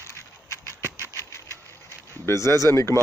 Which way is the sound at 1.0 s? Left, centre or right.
Left.